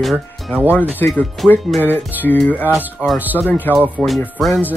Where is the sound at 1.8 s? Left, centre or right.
Left.